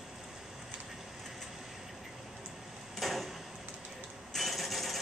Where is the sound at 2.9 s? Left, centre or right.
Centre.